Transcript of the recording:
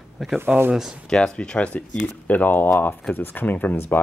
Look at all this. Gatsby tries to eat it all off because it's coming from his body.